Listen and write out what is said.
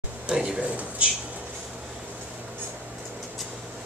Thank you very much.